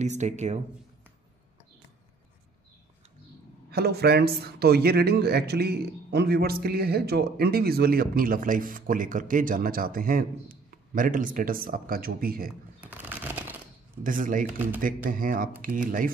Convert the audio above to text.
Please take care. Hello friends, तो ये reading actually उन व्यूअर्स के लिए है जो इंडिविजुअली अपनी लव लाइफ को लेकर के जानना चाहते हैं, मैरिटल स्टेटस आपका जो भी है। This is like देखते हैं आपकी लाइफ।